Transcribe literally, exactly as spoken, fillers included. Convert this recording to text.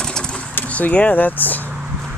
So yeah, that's.